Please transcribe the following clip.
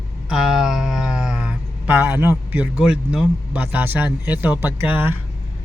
Pa ano, Puregold, no, Batasan. Ito pagka